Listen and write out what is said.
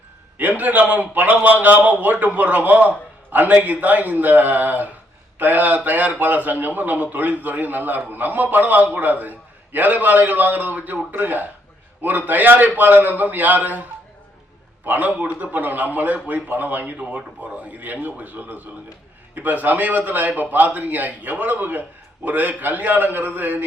என்று நம்ம பணம் வாங்காம ஓட்டு போடுறோமோ அன்னைக்கு தான் இந்த தயாரிப்பாளர் சங்கமும் நம்ம தொழில்துறையும் நல்லா இருக்கும். நம்ம பணம் வாங்கக்கூடாது. ஏழைப்பாளைகள் வாங்குறத வச்சு விட்டுருங்க. ஒரு தயாரிப்பாளர் என்பவன் யாரு? பணம் கொடுத்து பணம் நம்மளே போய் பணம் வாங்கிட்டு ஓட்டு போறோம். இது எங்க போய் சொல்றது சொல்லுங்க. இப்ப சமீபத்தில் இப்ப பாத்துறீங்க, எவ்வளவு ஒரு கல்யாணங்கிறது.